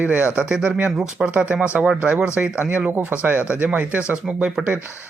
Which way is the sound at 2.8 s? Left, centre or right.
Right.